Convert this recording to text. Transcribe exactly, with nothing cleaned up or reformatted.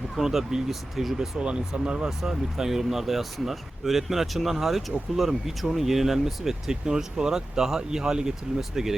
Bu konuda bilgisi, tecrübesi olan insanlar varsa lütfen yorumlarda yazsınlar. Öğretmen açığından hariç okulların birçoğunun yenilenmesi ve teknolojik olarak daha iyi hale getirilmesi de gerekiyor.